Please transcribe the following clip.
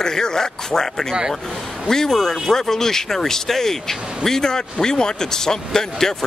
Going to hear that crap anymore. Right. We were at a revolutionary stage. We wanted something different.